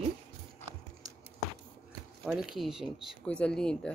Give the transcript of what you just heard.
Olha aqui, gente, coisa linda.